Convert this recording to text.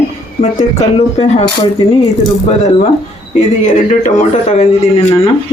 ಮತ್ತು ಕಲ್ಲುಪ್ಪೆ ಹಾಕ್ಕೊಳ್ತೀನಿ. ಇದು ರುಬ್ಬೋದಲ್ವ. ಇದು 2 ಟೊಮೊಟೊ ತಗೊಂಡಿದ್ದೀನಿ ನಾನು.